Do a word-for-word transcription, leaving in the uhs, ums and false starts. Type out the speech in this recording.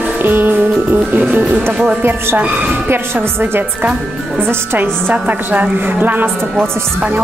I, i, i, i to były pierwsze, pierwsze łzy dziecka ze szczęścia, także dla nas to było coś wspaniałego.